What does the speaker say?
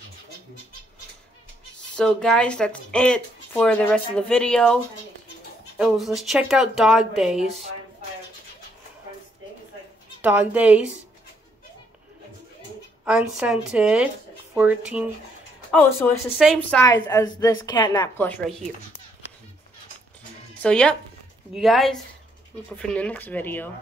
So guys, that's it for the rest of the video. Let's check out Dog Days. Dog Days. Unscented, 14. Oh, so it's the same size as this Catnap plush right here. So yep, you guys, look for the next video.